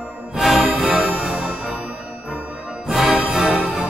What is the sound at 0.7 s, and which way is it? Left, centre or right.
Music, centre.